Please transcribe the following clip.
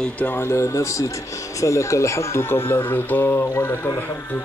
على نفسك، فلك الحمد قبل الرضا ولك الحمد.